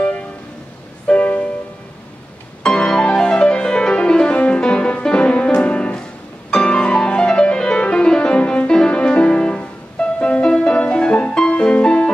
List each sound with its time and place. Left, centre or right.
1.0 s music: left
2.6 s music: centre